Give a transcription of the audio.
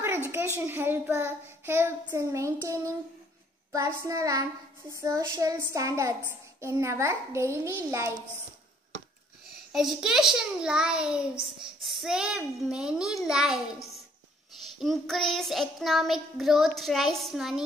Education helps in maintaining personal and social standards in our daily lives. Education lives save many lives, increase economic growth, raise money.